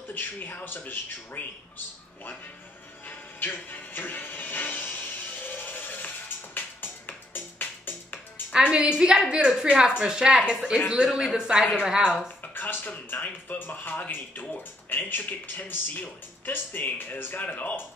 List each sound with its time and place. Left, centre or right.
0.1 s speech: left
3.1 s music: left
8.6 s a woman's voice: centre
12.5 s speech: left